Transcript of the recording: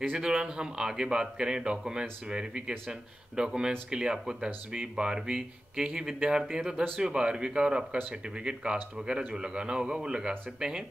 इसी दौरान हम आगे बात करें documents verification. Documents के लिए आपको 10वीं 12वीं के ही विद्यार्थी हैं तो 10वीं 12वीं का और आपका सर्टिफिकेट कास्ट वगैरह जो लगाना होगा वो लगा सकते हैं।